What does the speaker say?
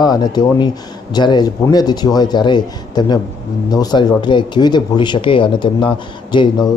અને તેઓની જ્યારે પુણ્યતિથિ હોય ત્યારે તેમને નવસારી રોટરી કેવી રીતે ભૂલી શકે? અને તેમના જે